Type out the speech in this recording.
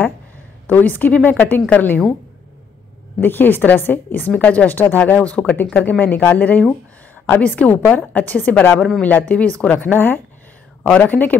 तो इसकी भी मैं कटिंग कर ली हूँ। देखिए इस तरह से इसमें का जो एक्स्ट्रा धागा है उसको कटिंग करके मैं निकाल ले रही हूँ। अब इसके ऊपर अच्छे से बराबर में मिलाते हुए इसको रखना है और रखने के